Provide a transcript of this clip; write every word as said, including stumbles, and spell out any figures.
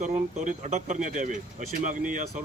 करून त्वरित अटक करण्यात यावे, अशी मागणी या सर्व.